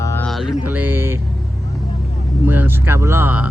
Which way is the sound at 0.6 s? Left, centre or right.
Centre.